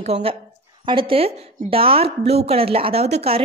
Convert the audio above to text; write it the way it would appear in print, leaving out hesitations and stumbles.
அடுத்து dark blue கலரில், அதாவது